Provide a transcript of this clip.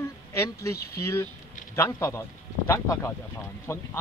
Unendlich viel Dankbarkeit erfahren von